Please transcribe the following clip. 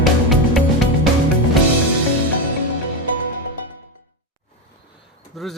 Друзі,